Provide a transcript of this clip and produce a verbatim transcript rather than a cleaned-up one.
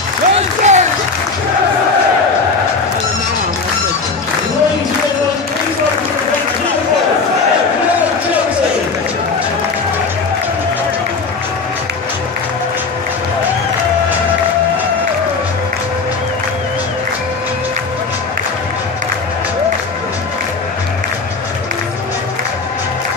Ladies and gentlemen, please welcome to the pitch Liverpool and Chelsea.